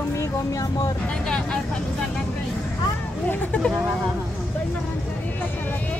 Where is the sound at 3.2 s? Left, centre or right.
Centre.